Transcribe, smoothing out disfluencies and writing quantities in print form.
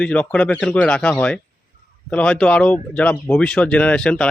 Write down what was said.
রক্ষণাবেক্ষণ করে রাখা হয় তাহলে হয়তো আরও যারা ভবিষ্যৎ জেনারেশন তারা।